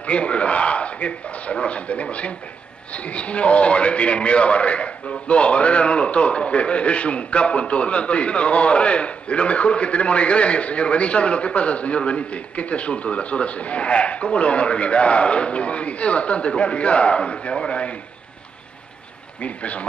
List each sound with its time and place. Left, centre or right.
0.0 s a man's voice: left
19.4 s a man's voice: left